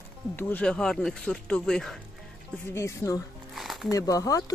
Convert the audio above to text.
Дуже гарних сортових, звісно, небагато.